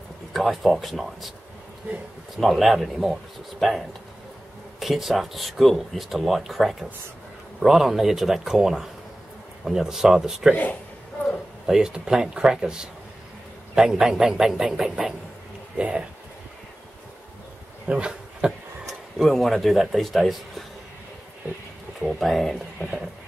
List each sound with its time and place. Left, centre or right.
0.3 s speech: centre
2.3 s speech: centre
10.5 s a man's voice: left
11.6 s speech: centre
17.8 s a sound: right
18.9 s speech: centre
22.2 s speech: centre